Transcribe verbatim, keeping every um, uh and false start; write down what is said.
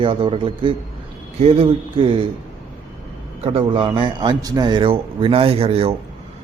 முடியாதவர்களுக்கு கேதுவுக்கு கடவுளான ஆஞ்சநேயரோ விநாயகரையோ.